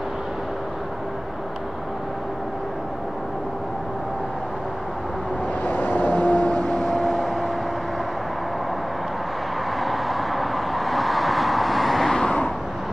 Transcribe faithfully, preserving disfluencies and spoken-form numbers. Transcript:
(no speech)